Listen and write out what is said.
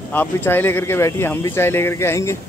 आप भी चाय लेकर के बैठिए, हम भी चाय लेकर के आएंगे।